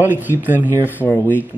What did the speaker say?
Probably keep them here for a week.